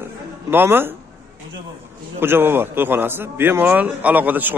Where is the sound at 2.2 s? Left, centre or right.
Centre.